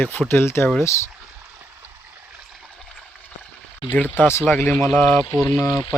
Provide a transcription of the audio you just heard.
एक फुटेल त्यावेळेस. 1.5 तास लागले मला पूर्ण.